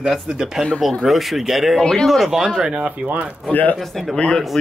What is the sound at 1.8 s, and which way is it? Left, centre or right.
Speech, centre.